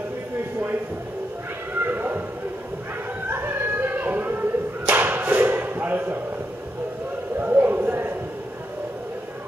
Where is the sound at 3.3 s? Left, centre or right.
Right.